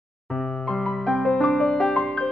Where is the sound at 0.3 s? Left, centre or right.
Centre.